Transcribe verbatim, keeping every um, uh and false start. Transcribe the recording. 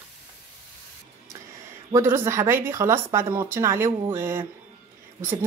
وادي رز حبايبي خلاص بعد ما وطينا عليه و... وسيبناه.